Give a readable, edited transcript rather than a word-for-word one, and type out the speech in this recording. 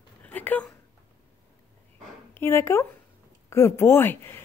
Let go. Can you let go? Good boy.